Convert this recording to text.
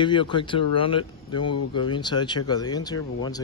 Give you a quick tour around it, then we will go inside, check out the interior. But once